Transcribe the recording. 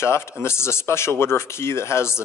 Shaft, and this is a special Woodruff key that has the